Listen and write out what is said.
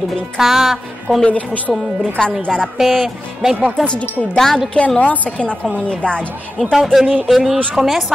Brincar, como eles costumam brincar no igarapé, da importância de cuidado que é nossa aqui na comunidade. Então eles começam.